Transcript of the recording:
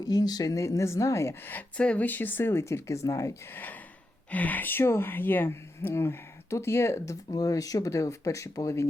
Інший не знає. Це вищі сили тільки знають. Що є? Тут є, що буде в першій половині?